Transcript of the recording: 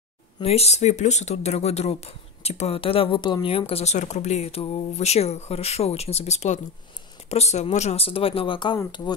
Но есть свои плюсы, тут дорогой дроп. Типа, тогда выпала мне эмка за 40 рублей, это вообще хорошо, очень за бесплатно. Просто можно создавать новый аккаунт, вот.